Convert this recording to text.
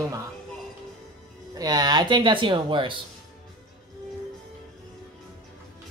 Yeah, I think that's even worse.